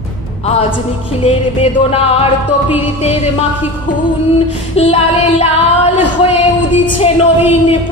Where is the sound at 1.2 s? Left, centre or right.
Centre.